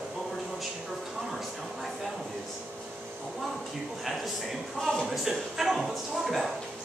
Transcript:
Boca Raton Chamber of Commerce. Now what I found is a lot of people had the same problem. They said, I don't know what to talk about.